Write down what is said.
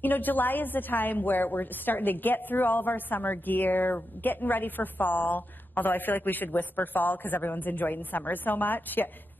You know, July is the time where we're starting to get through all of our summer gear, getting ready for fall. Although I feel like we should whisper fall because everyone's enjoying summer so much. Yeah.